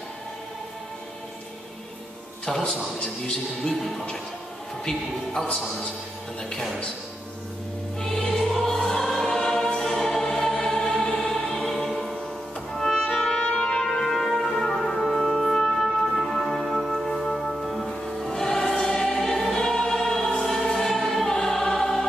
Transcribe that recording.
Turtle Song is a music and movement project for people with Alzheimer's and their carers.